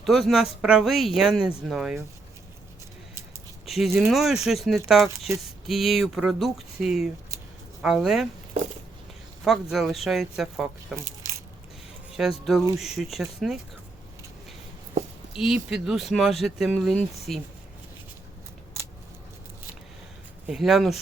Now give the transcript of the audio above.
Хто з нас правий, я не знаю. Чи зі мною щось не так, чи з тією продукцією, але факт залишається фактом. Зараз долущу часник і піду смажити млинці. Гляну,